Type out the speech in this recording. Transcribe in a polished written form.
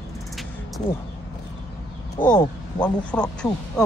Oh, one more frog too.